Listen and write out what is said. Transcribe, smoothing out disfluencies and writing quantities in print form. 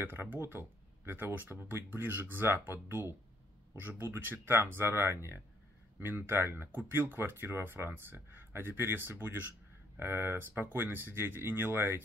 Работал для того, чтобы быть ближе к Западу, уже будучи там заранее, ментально. Купил квартиру во Франции, а теперь, если будешь спокойно сидеть и не лаять.